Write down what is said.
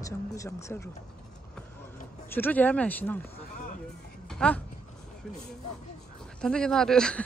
ལྗང་གུ་ལྗང་སེར་རུ། ཇུ་ཀྲུ་རྒྱ་མེད་ཤི་ནང་། ད་འདི་ཡིན་ན་རེད།